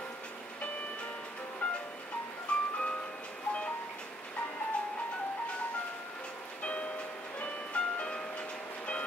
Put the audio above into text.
(no speech)